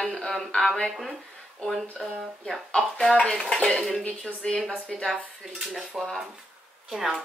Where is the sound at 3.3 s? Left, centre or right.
Centre.